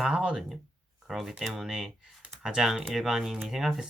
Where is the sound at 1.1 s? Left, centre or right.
Centre.